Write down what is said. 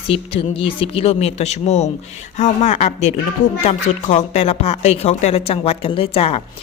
10 ถึง 20 กิโลเมตรต่อชั่วโมง เฮามาอัปเดตอุณหภูมิต่ำสุดของแต่ละภาค เอ้ย ของแต่ละจังหวัดกันเลยจ้า